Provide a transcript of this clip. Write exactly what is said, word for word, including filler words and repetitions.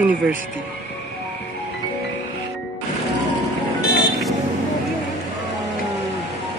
University.